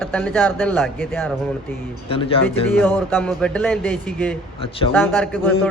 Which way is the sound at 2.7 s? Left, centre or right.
Centre.